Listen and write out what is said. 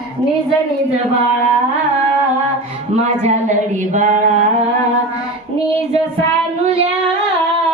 निज निज बाळा, माझ्या लडी बाळा, निज सानुल्या.